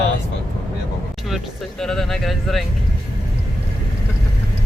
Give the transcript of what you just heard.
Asfalt, jebał. Zobaczymy, czy coś da radę nagrać z ręki.